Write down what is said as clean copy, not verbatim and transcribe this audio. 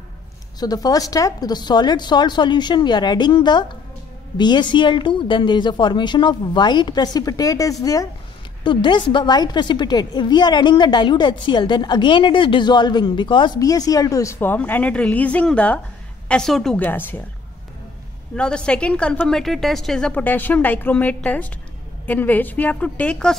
So the first step, to the solid salt solution, we are adding the BaCl2, then there is a formation of white precipitate is there. To this white precipitate, if we are adding the dilute HCl, then again it is dissolving because BaCl2 is formed and it releasing the SO2 gas here. Now the second confirmatory test is a potassium dichromate test, in which we have to take a